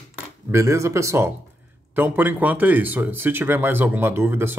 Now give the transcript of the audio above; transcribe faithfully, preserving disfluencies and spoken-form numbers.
Beleza, pessoal? Então, por enquanto é isso. Se tiver mais alguma dúvida, é só